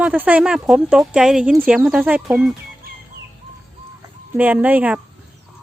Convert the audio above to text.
มอเตอร์ไซค์มาผมตกใจได้ยินเสียงมอเตอร์ไซค์ผม แล่นเลยครับ